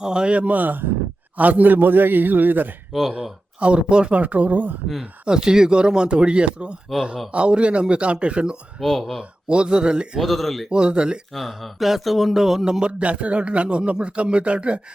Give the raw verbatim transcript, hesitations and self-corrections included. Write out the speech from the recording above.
ಆಯಮ್ಮ ಹಾಸನದಲ್ಲಿ ಮದುವೆಯಾಗಿ ಈಗಲೂ ಇದ್ದಾರೆ. ಓಹೋ. ಅವರು ಪೋಸ್ಟ್ ಮಾಸ್ಟರ್ ಅವರು. ಹ್ಮ್. ಸಿ ವಿ ಗೌರಮ್ಮ ಅಂತ ಹುಡುಗಿ ಹೆಸರು. ಓಹೋ. ಅವ್ರಿಗೆ ನಮಗೆ ಕಾಂಪಿಟೇಷನ್ನು. ಓಹೋ. ಓದೋದ್ರಲ್ಲಿ. ಓದೋದ್ರಲ್ಲಿ. ಓದೋದ್ರಲ್ಲಿ. ಹಾ ಹಾ. ಕ್ಲಾಸ್ ಒಂದು ಒಂದು ನಂಬರ್ ಜಾಸ್ತಿ ತಗೊಂಡ್ರೆ, ನಾನು ಒಂದು ನಂಬರ್ ಕಮ್ಮಿ ತಗೊಂಡ್ರೆ.